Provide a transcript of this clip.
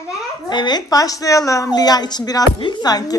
Evet, başlayalım. Lia için biraz büyük sanki.